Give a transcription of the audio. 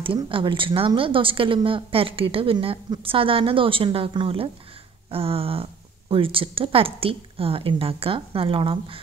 ആദ്യം വെളിച്ചെണ്ണ നമ്മൾ ദോശക്കല്ലുമ്മ പുരട്ടിയിട്ട് പിന്നെ സാധാരണ ദോശ ഉണ്ടാക്കണ പോലെ ഒഴിച്ചിട്ട് പരത്തി ഉണ്ടാക്കുക. നല്ലോണം.